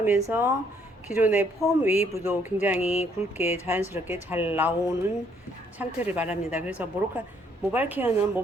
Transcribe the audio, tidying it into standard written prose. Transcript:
하면서 기존의 펌 웨이브도 굉장히 굵게 자연스럽게 잘 나오는 상태를 말합니다. 그래서 모발케어는.